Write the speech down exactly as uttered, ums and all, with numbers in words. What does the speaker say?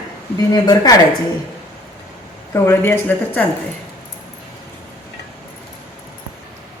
बिनेबर काढायचे, कवळं बी असलं तर चालतंय.